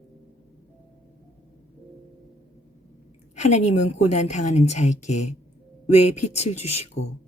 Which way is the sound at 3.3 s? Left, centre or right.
Left.